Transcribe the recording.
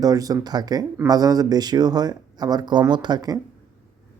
10 জন থাকে, মাঝে মাঝে বেশিও হয়, আবার কমও থাকে।